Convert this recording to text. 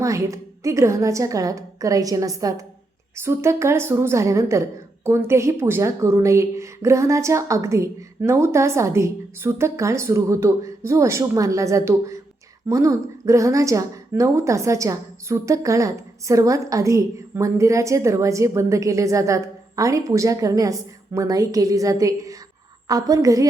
आहेत ती ग्रहणाच्या काळात करायचे नसतात. सूतक काळ सुरू झाल्यानंतर कोणत्याही पूजा करू नये. ग्रहणाच्या अगदी 9 तास आधी सूतक काळ सुरू होतो, जो अशुभ मानला जातो. म्हणून ग्रहणाच्या 9 तासाच्या सूतक काळात सर्वात आधी मंदिराचे दरवाजे बंद केले जातात आणि पूजा करण्यास मनाई केली जाते. आपण घरी.